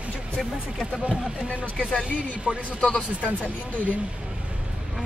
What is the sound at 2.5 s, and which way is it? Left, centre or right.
Speech, right.